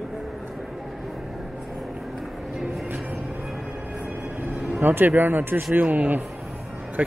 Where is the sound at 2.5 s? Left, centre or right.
Centre.